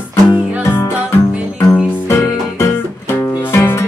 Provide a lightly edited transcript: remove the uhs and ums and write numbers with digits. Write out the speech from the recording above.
Días tan felices.